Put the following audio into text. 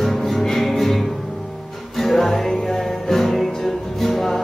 อีก ไกลแค่ไหนจนกว่า